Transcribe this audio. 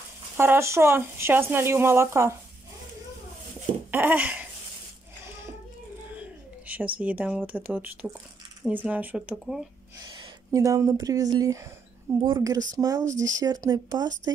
Хорошо, сейчас налью молока. Сейчас ей дам вот эту вот штуку. Не знаю, что это такое. Недавно привезли. Бургер Смайл с десертной пастой.